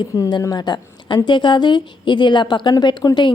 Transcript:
అనమాట. అంతేకాదు, ఇది ఇలా పక్కన పెట్టుకుంటే.